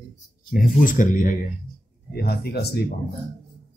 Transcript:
महफूज कर लिया गया है। ये हाथी का असली पाँव है।